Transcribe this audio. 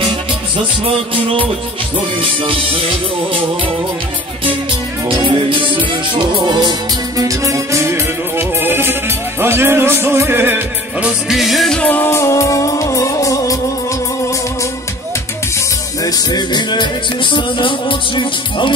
Za svaku noć što nisam gledao, moje je sve što je pobijeno, a njeno što je razbijeno. Neće mi reći sada oči, ali